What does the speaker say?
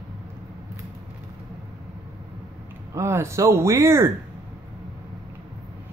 Oh, it's so weird.